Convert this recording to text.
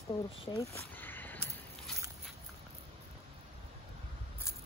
A little shake.